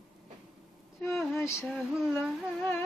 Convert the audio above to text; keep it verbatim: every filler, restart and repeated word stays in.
Tuasha.